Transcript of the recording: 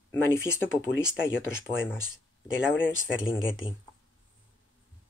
Manifiesto populista y otros poemas, de Lawrence Ferlinghetti.